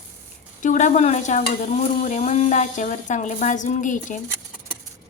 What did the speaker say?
चिवडा बनवण्याच्या अगोदर मुरमुरे मंद आचेवर चांगले भाजून घ्यायचे.